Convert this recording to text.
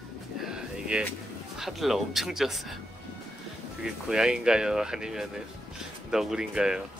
야, 이게 살을 엄청 쪘어요. 그게 고양인가요? 아니면은 너구리인가요?